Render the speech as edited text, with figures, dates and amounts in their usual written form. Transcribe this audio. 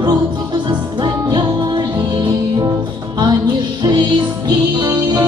Рот ее заслоняли, они жизни.